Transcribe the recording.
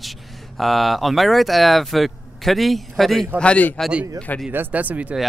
On my right, I have Cuddy, Huddy. That's a bit.